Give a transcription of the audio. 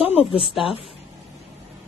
Some of the staff.